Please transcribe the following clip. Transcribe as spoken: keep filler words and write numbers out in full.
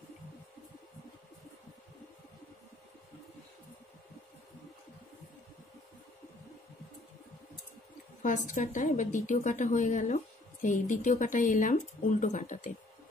First কাটা, এবার দ্বিতীয় কাটা হয়ে গেল। এই দ্বিতীয় কাটায় এলাম উল্টো কাটাতে।